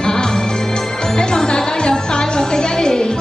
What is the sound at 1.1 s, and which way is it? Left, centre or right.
Music, left.